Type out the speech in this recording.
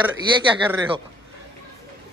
ये क्या कर रहे हो?